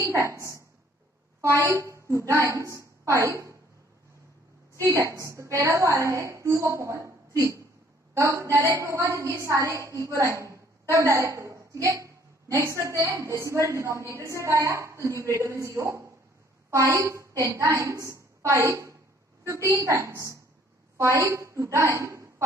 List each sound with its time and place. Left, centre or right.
0.1 s a woman's voice: right
1.7 s a woman's voice: right
5.2 s a woman's voice: right